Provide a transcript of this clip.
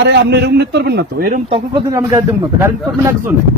আরে আপনি এরকম নিতে পারবেন না তো, এরকম তখন কত আমি গাড়ি দেবো না তো, গাড়ি নিতে পারবেন একজনে।